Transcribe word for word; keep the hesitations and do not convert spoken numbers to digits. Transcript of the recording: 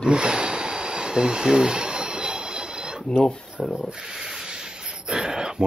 Thank you. No follow-up.